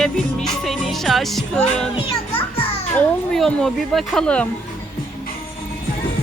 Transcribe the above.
Bilmiş seni şaşkın. Olmuyor mu? Bir bakalım.